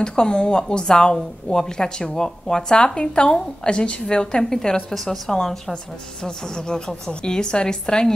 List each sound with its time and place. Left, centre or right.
0.0 s a woman's voice: left